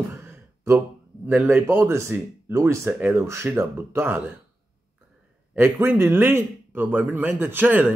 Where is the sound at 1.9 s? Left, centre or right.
Right.